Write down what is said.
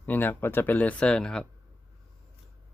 นี่นะก็จะเป็นเลเซอร์นะครับ